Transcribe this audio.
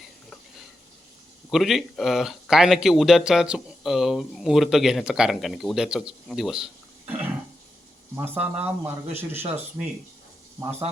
गुरुजी, काय नक्की उद्याचाच मुहूर्त घेण्याचं कारण काय, नक्की उद्याचाच दिवस? मासानाम मार्गशीर्ष अस्मी. मासा.